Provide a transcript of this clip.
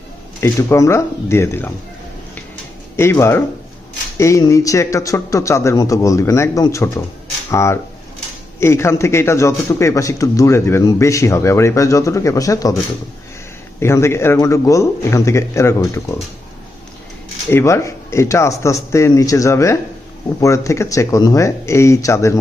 এইটুকু আমরা দিয়ে দিলাম। এইবার এই নিচে একটা ছোট্ট চাঁদের মতো গোল দিবেন, একদম ছোট। আর এইখান থেকে এটা যতটুকু এই পাশে একটু দূরে দিবেন, বেশি হবে। আবার এই পাশে যতটুকু এ পাশে ততটুকু। এখান থেকে এরকম একটু গোল, এখান থেকে এরকম একটু গোল। এইবার এটা আস্তে আস্তে নিচে যাবে, উপরের থেকে চেকন হয়ে এই চাঁদের।